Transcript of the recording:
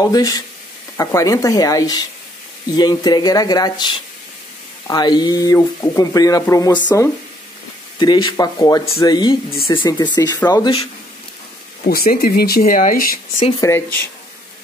Fraldas a R$ 40 e a entrega era grátis. Aí eu comprei na promoção três pacotes aí de 66 fraldas por R$ 120 sem frete.